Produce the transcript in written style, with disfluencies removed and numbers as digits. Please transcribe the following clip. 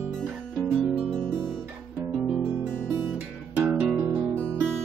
(no speech)